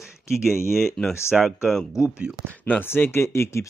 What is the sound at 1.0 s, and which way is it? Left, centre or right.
Speech, centre.